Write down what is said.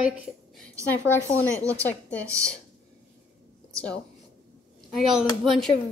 sniper rifle, and it looks like this. So I got a bunch of